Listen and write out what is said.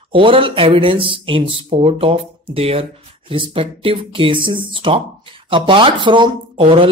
Oral evidence in support of their respective cases. Stop. Apart from oral